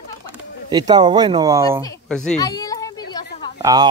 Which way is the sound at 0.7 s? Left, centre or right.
Centre.